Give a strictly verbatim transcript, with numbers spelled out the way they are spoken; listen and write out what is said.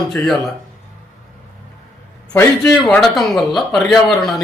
చేయాల. Five G వాడకం వల్ల పర్యావరణానికి.